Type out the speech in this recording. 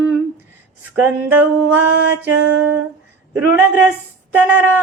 स्कंद उवाच. ऋणग्रस्तनरा.